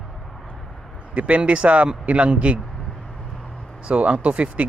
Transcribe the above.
Depende sa ilang gig. So, ang 250